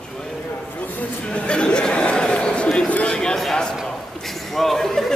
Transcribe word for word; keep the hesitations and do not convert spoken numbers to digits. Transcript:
Enjoying it basketball. Well.